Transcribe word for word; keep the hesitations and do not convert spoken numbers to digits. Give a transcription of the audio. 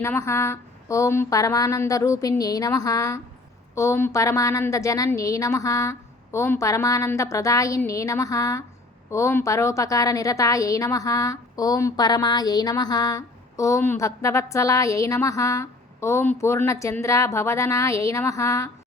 నమః. ఓం పరమానందరూపిణ్యై నమః. ఓం పరమానందజనన్యై నమః. ఓం పరమానందప్రదాయిన్యై నమః. ఓం పరోపకారనిరతాయై నమః. ఓం పరమాయై నమః. ఓం భక్తవత్సలాయై నమః. ఓం పూర్ణచంద్రాభవదనాయై నమః.